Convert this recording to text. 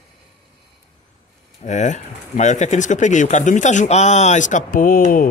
É, maior que aqueles que eu peguei. O cardume tá junto. Ah, escapou.